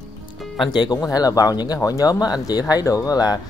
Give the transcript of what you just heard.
Anh chị cũng có thể là vào những cái hội nhóm á, anh chị thấy được là.